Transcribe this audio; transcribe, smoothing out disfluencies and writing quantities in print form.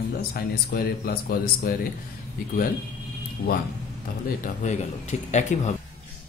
আমরা sine square A plus cos square A equal 1। তাহলে এটা হয়ে গেল। ঠিক একইভাবে।